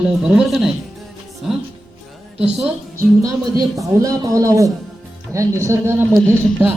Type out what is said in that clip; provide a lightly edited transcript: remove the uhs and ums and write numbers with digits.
बरोबर का नाही? हा, तसं जीवनामध्ये पावला पावलावर ह्या निसर्गामध्ये सुद्धा.